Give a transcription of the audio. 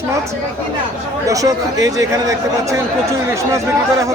মাছ। দর্শক, এই যে এখানে দেখতে পাচ্ছেন প্রচুর ইলিশ মাছ বিক্রি করা হচ্ছে।